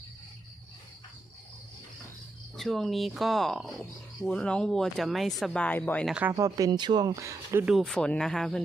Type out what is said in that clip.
ช่วงนี้ก็ น้องวัวจะไม่สบายบ่อยนะคะ เพราะเป็นช่วงฤดูฝนนะคะ